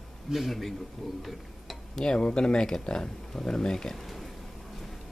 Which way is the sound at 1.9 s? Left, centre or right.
Left.